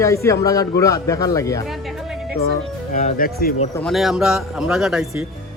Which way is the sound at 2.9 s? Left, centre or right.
Left.